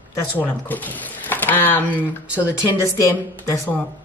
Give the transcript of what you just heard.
That's all I'm cooking. So the tender stem, that's all.